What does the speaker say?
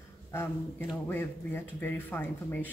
Where we had to verify information.